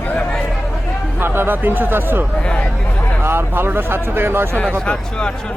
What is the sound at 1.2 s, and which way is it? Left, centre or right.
Speech, right.